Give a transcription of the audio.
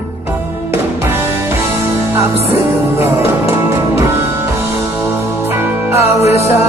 I'm sick of love. I wish I